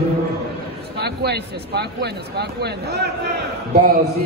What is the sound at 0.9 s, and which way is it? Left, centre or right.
Speech, right.